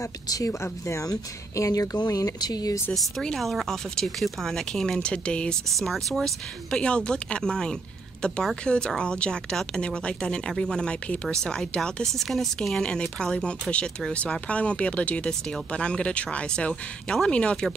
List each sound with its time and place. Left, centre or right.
0.0 s speech: left
0.6 s speech: left
1.0 s speech: left
3.3 s speech: centre
5.7 s speech: centre
6.7 s speech: centre